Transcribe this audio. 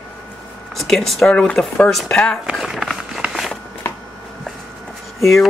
Let's get started with the first pack. Here